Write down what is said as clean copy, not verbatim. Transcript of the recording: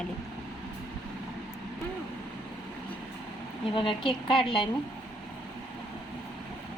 हे बघा, केक काढलाय मी.